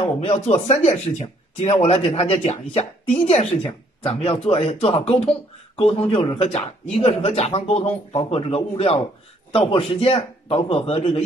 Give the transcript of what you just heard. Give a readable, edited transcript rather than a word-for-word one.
我们要做三件事情，今天我来给大家讲一下。第一件事情，咱们要做好沟通。沟通就是一个是和甲方沟通，包括这个物料到货时间，包括和这个。